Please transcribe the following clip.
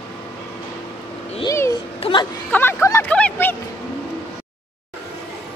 Eee. Come on, come on, come on, come on, quick!